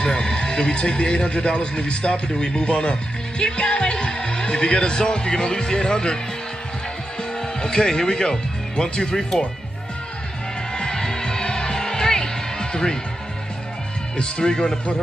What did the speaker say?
Now, do we take the $800 and do we stop or do we move on up? Keep going. If you get a zonk, you're going to lose the 800. Okay, here we go. 1, 2, 3, 4. 3. 3. Is 3 going to put her